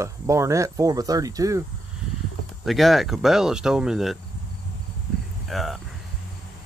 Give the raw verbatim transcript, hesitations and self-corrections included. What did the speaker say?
Barnett four by thirty-two. The guy at Cabela's told me that uh,